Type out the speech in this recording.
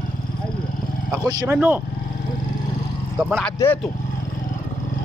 أيوه. أخش منه؟ طب ما أنا عديته.